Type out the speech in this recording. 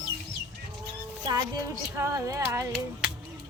চা দিয়ে রুটি খাওয়া হবে। আর।